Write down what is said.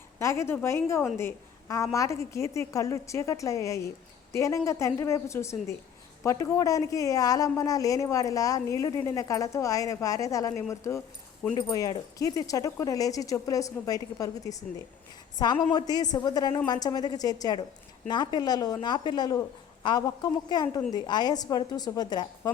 నాకేదో భయంగా ఉంది. ఆ మాటకి కీర్తి కళ్ళు చీకట్లయ్యాయి. దీనంగా తండ్రి వైపు చూసింది. పట్టుకోవడానికి ఏ ఆలంబన లేనివాడిలా నీళ్లు నిండిన కళ్ళతో ఆయన భార్య తల నిమురుతూ ఉండిపోయాడు. కీర్తి చటుక్కున లేచి చెప్పులేసుకుని బయటికి పరుగు తీసింది. సాంబమూర్తి సుభద్రను మంచం మీదకి చేర్చాడు. నా పిల్లలు, నా పిల్లలు, ఆ ఒక్క ముక్కే అంటుంది ఆయాసపడుతూ సుభద్ర.